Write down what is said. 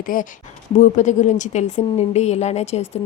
అయితే భూపతి గురించి తెలిసిన నుండి ఇలానే చేస్తున్నారు.